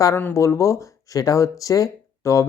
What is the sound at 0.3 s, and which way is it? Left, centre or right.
Speech, left.